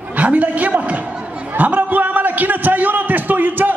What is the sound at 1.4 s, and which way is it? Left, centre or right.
A man's voice, right.